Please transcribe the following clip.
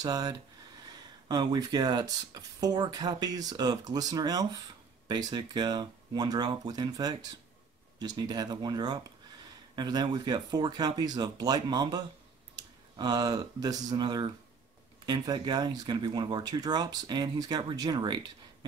Side. We've got 4 copies of Glistener Elf, basic 1-drop with Infect. Just need to have the 1-drop. After that, we've got 4 copies of Blight Mamba. This is another Infect guy. He's going to be one of our 2-drops, and he's got Regenerate.